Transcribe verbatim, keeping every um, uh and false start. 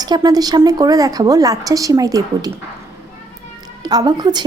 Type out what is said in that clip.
আজকে আপনাদের সামনে করে দেখাবো লাচ্চা সিমাই তেপুটি। অবাক হচ্ছে।